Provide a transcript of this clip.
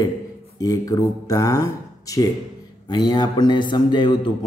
એકરૂપતા છે. અહીંયા આપણને સમજાયું હતું.